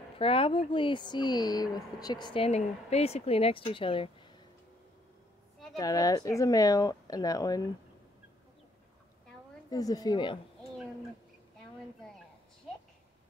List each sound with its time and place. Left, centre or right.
0.2 s speech: left
5.8 s speech: centre
9.7 s speech: centre